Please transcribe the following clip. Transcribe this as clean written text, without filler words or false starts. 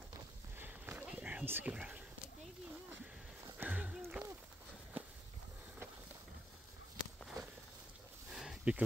Here, let's get her. Davy, look. Look at your roof. You can